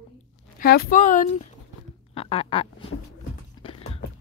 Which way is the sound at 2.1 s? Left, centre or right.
Centre.